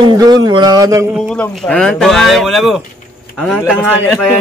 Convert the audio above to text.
Doon, wala ka nang ulam. Hanggang tanghali. Bo, ayaw mo na, bo. Hanggang tanghali pa yan.